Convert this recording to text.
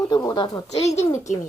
보다 더 질긴 느낌이에요.